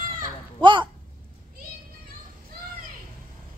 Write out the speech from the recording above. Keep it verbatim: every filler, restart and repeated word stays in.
What?